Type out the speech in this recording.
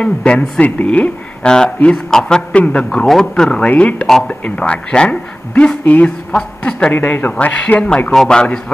Density is affecting the growth rate of the interaction. This is first studied by Russian microbiologist.